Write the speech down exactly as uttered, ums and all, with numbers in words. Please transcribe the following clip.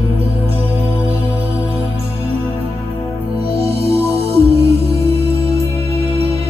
(no speech)